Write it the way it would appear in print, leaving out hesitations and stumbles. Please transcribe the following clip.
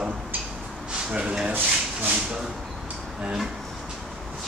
Wherever they are, around Scotland.